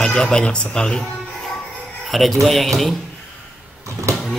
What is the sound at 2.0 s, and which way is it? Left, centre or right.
Speech, centre.